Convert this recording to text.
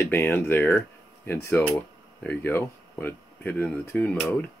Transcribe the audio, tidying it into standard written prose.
Band there, and so there you go. Want to hit it in the tune mode.